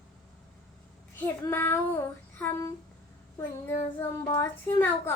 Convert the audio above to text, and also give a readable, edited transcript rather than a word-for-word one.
เห็บเมาทำ หุ่นยนต์ซอมบอสที่เมากับ